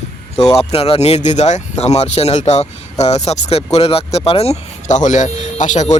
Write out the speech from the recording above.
তো আপনারা নির্দ্বিধায় আমার চ্যানেলটা সাবস্ক্রাইব করে রাখতে পারেন, তাহলে আশা করি।